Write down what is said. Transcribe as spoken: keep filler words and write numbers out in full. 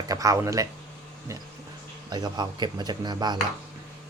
กะเพรานั่นแหละ เนี่ย ใบกะเพราเก็บมาจากหน้าบ้านละ